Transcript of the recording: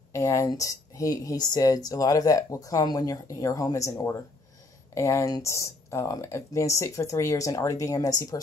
And he said a lot of that will come when your home is in order. And being sick for 3 years and already being a messy person.